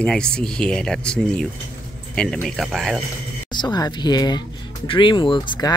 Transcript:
I see here that's new in the makeup aisle. I also have here Dreamworks.